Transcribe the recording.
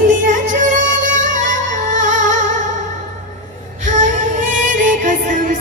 दिया चुरा। हाय रे कसम।